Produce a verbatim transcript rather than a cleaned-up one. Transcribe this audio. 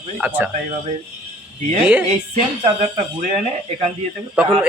আচ্ছা। কর্ডটা এইভাবে দিয়ে দিয়ে? এই সেম চার্জারটা ঘুরে এনে এখান দিয়ে দেবে। তখন।